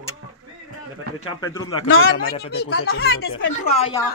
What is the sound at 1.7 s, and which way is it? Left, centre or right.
Speech, left.